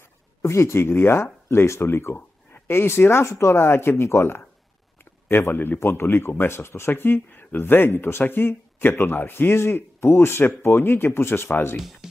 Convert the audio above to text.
Βγήκε η γριά, λέει στο λύκο. Η σειρά σου τώρα, κυρ Νικόλα. Έβαλε λοιπόν το λύκο μέσα στο σακί, δένει το σακί και τον αρχίζει που σε πονεί και που σε σφάζει.